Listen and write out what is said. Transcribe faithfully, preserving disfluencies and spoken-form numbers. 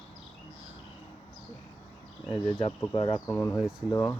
এই যে জাপ পোকার আক্রমণ হয়েছিল।